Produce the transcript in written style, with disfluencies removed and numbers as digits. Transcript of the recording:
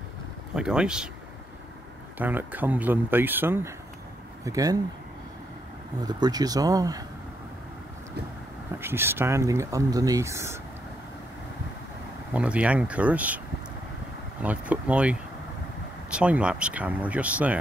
Hi guys, down at Cumberland Basin again, where the bridges are. Actually standing underneath one of the anchors, and I've put my time-lapse camera just there.